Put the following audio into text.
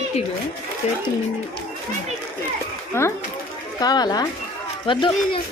కావాలా? వద్దు.